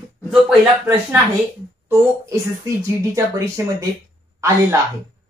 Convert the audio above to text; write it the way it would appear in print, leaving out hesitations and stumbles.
जो पहिला प्रश्न आहे तो SSC GD च्या परीक्षेमध्ये आलेला आहे.